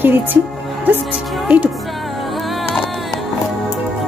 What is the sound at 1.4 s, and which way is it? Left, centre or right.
Speech, right.